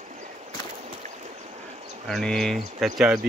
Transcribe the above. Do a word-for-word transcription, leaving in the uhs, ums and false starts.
आणि त्याच्या आधी.